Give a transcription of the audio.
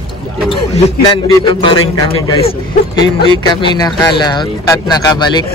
Nandito pa rin kami, guys. Hindi kami nakalaot at nakabalik.